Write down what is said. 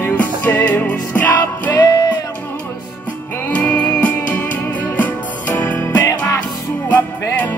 Os seus cabelos, pela sua pele.